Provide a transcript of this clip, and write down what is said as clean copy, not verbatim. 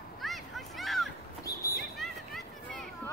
Guys, a shoot! You're.